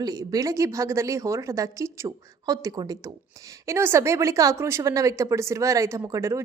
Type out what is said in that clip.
ಬೀಳಗಿ ಭಾಗದಲ್ಲಿ ಹೋರಾಟದ ಕಿಚ್ಚು ಹೊತ್ತಿಕೊಂಡಿತ್ತು. ಇನ್ನು ಸಭೆ ಬಳಿಕ ಆಕ್ರೋಶವನ್ನ ವ್ಯಕ್ತಪಡಿಸಿರುವ ರೈತ ಮುಖಂಡರು.